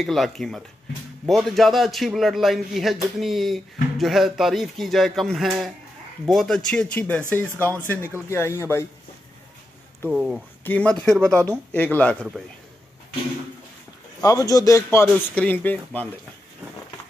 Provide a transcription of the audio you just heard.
1 लाख कीमत। बहुत ज़्यादा अच्छी ब्लड लाइन की है, जितनी जो है तारीफ़ की जाए कम है। बहुत अच्छी अच्छी भैंसें इस गांव से निकल के आई हैं भाई। तो कीमत फिर बता दूं, 1 लाख रुपए। अब जो देख पा रहे हो स्क्रीन पे, बांधे।